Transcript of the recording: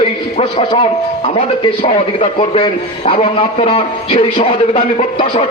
প্রশাসন আমাদেরকে সহযোগিতা করবেন এবং আপনারা সেই সহযোগিতা আমি প্রত্যাশা।